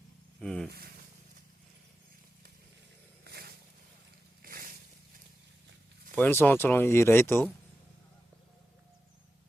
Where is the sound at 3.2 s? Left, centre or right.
Right.